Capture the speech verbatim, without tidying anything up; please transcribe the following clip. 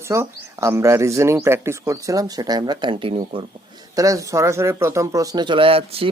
আমরা reasoning practice করছিলাম, সেটাই আমরা কন্টিনিউ করব। তাহলে সরাসরি প্রথম প্রশ্নে চলে যাচ্ছি।